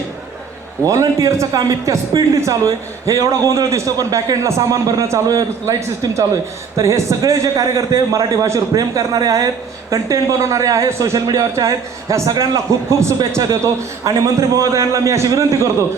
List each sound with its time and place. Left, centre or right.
0.9 s a man's voice: right